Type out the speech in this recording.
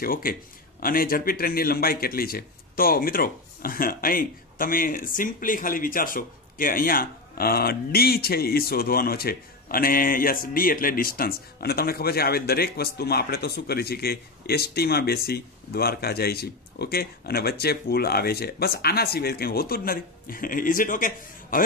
Okay, અને ઝડપી ટ્રેનની લંબાઈ કેટલી છે? તો મિત્રો, અહીં તમે સિમ્પલી ખાલી વિચારશો કે અહીંયા ડી છે એ શોધવાનો છે અને યસ, ડી એટલે ડિસ્ટન્સ. અને તમને ખબર છે, આવે દરેક વસ્તુમાં આપણે તો શું કરીએ છીએ કે એસટીમાં બેસી દ્વારકા જાય છે, ઓકે, અને વચ્ચે પુલ આવે છે. બસ, આના સિવાય કંઈ હોતું જ નથી. Is it okay? હવે.